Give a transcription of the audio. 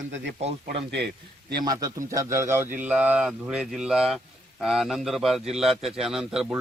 जे पाऊस पडन ते ते मात्र तुमच्या जळगाव जिल्हा, धुळे जिल्हा, नंदुरबार जिल्हा, त्याच्यानंतर.